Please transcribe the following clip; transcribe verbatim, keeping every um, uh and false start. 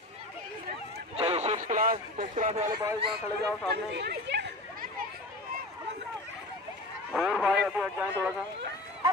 चलो six class six class वाले boys यहाँ खड़े जाओ सामने। फोर फाइव अभी हट जाएं थोड़ा सा।